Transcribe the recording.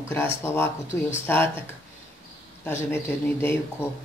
Ukrasila ovako, tu je ostatak. Kažem, eto jednu ideju ko